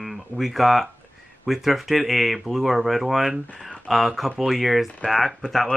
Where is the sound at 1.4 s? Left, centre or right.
Centre.